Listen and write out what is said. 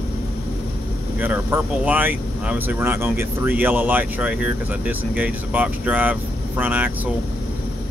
We got our purple light. Obviously we're not going to get three yellow lights right here because I disengaged the box drive front axle.